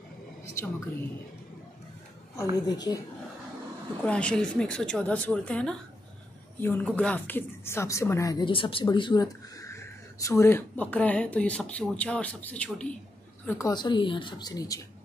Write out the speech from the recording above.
चमक रही है। और ये देखिए, जो कुरान शरीफ में 114 सूरतें हैं ना, ये उनको ग्राफ के हिसाब से बनाया गया। जो सबसे बड़ी सूरत सूरह बकरा है तो ये सबसे ऊंचा, और सबसे छोटी सूरह कौसर ये यहाँ सबसे नीचे।